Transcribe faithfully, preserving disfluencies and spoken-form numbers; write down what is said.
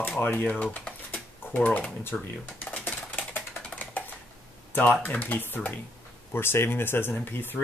Audio choral interview dot M P three. We're saving this as an M P three.